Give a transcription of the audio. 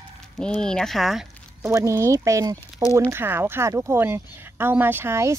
นี่นะคะ ตัวนี้เป็นปูนขาวค่ะทุกคนเอามาใช้